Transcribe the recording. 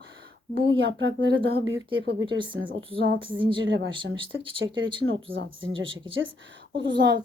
Bu yaprakları daha büyük de yapabilirsiniz. 36 zincirle başlamıştık. Çiçekler için de 36 zincir çekeceğiz. 36.